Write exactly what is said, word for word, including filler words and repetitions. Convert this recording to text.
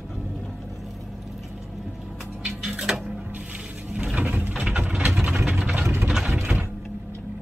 (no speech)